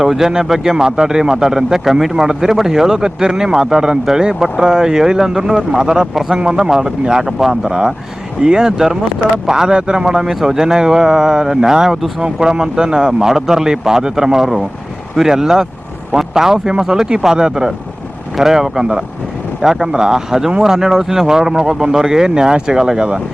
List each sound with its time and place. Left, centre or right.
0.0 s speech: centre